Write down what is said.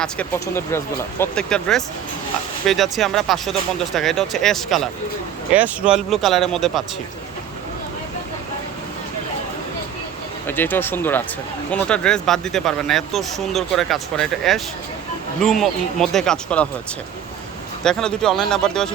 আজকের পছন্দের ড্রেসগুলো, প্রত্যেকটা ড্রেস পেয়ে যাচ্ছি আমরা 550 টাকা। এটা হচ্ছে ash colour, ash royal blue কালারের মধ্যে পাচ্ছি। এই যে এটাও সুন্দর আছে, কোনোটা ড্রেস বাদ দিতে পারবেন না, এত সুন্দর করে কাজ করা। এটা অ্যাশ ব্লু মধ্যে কাজ করা হয়েছে। তো এখানে দুটি অনলাইন নাম্বার দেওয়া আছে।